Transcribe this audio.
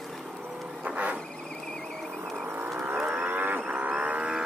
(no speech)